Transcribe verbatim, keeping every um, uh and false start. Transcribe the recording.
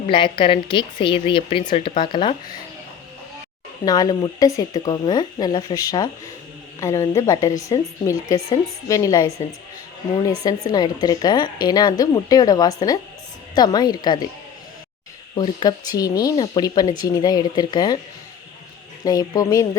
Black currant cake செய்யுது எப்படின்னு சொல்லிட்டு பார்க்கலாம். நாலு முட்டை சேர்த்துக்கோங்க நல்லா ஃப்ரெஷ்ஷாக. அதில் வந்து butter essence, milk essence, vanilla essence, மூணு எசன்ஸ் நான் எடுத்திருக்கேன். ஏன்னா வந்து முட்டையோட வாசனை சுத்தமாக இருக்காது. ஒரு கப் சீனி, நான் பொடி பண்ண சீனி தான் எடுத்திருக்கேன். நான் எப்போவுமே வந்து.